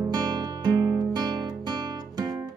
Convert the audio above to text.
(no speech)